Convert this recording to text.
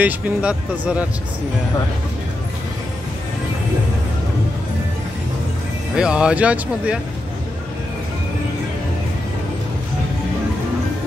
5000 dat da zarar çıksın ya. Ve ağacı açmadı ya.